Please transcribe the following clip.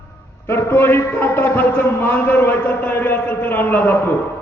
तर तोही ताटाखालचं मांजर व्हायचा तयारी असेल तर आणला जातो.